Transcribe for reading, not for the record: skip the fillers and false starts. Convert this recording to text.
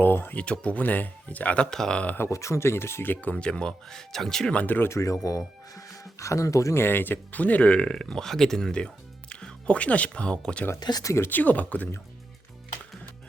이쪽 부분에 이제 아답터하고 충전이 될 수 있게끔 이제 뭐 장치를 만들어 주려고 하는 도중에 이제 분해를 뭐 하게 됐는데요. 혹시나 싶어갖고 제가 테스트기로 찍어 봤거든요.